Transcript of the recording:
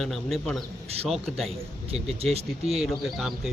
અને અમને પણ શોખ થાય કે જે સ્થિતિએ એ લોકોએ કામ કર્યું.